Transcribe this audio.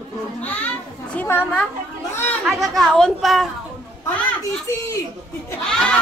Si Mama? Ay, kakaon pa. Mama, DC!